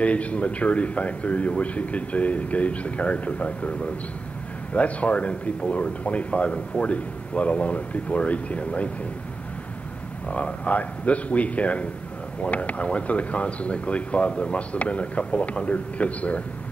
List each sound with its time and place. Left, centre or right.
0.0 s speech: left
4.7 s speech: left
10.2 s speech: left